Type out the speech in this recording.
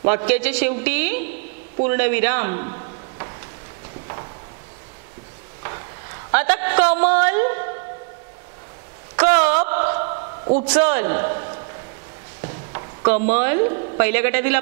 वाक्याच्या शेवटी पूर्णविराम. आता कमल कप उचल. कमल पहिल्या गटातील.